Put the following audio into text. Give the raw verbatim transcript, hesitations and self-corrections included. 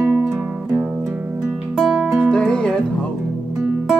Stay at home.